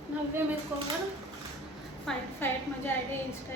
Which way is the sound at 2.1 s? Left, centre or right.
Centre.